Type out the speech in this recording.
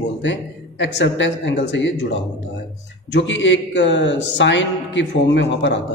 बोलते हैं। Acceptance angle से ये जुड़ा होता है, जो कि एक साइन की फॉर्म में वहाँ पर आता है।